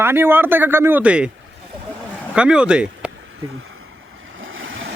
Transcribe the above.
पाणी वाढतंय का कमी होते? कमी होते. ठीक आहे.